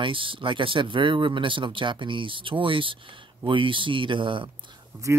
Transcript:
Nice. Like I said, very reminiscent of Japanese toys, where you see the